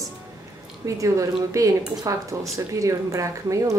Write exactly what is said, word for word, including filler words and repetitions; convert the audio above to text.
Videolarımı beğenip ufak da olsa bir yorum bırakmayı unutmayın.